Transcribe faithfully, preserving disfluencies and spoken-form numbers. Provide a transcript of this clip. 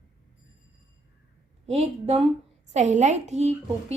એકદમ સહેલાઈથી ટોપી.